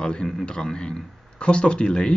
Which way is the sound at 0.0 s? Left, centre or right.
Left.